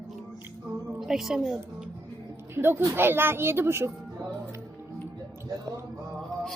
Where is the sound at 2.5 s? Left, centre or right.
Right.